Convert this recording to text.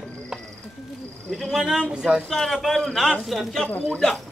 Iti mwanangu, chikusara pano nhasi, handichakuda.